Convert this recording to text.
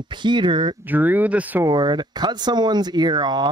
Peter drew the sword, cut someone's ear off.